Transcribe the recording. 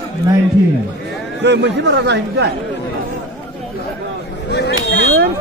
19. नै मोनसे बारा जाहैबाय।